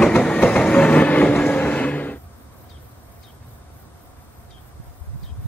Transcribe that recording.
(no speech)